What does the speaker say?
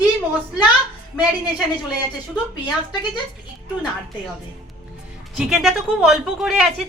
মশলা ম্যারিনেশনে চলে যাচ্ছে, শুধু পেঁয়াজটাকে জাস্ট একটু নাড়তে হবে। চিকেনটা তো খুব অল্প করে আছে।